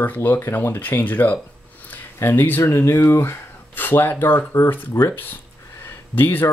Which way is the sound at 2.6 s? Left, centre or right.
Left.